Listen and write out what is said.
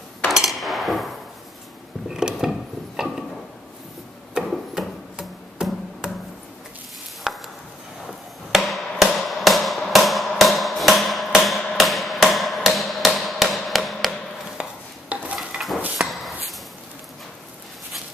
(no speech)